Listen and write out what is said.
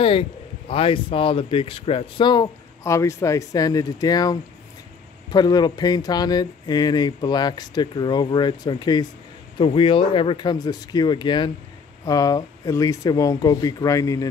I saw the big scratch. So obviously I sanded it down, put a little paint on it and a black sticker over it. So in case the wheel ever comes askew again, at least it won't go be grinding.